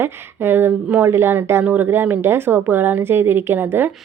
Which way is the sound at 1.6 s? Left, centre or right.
Right.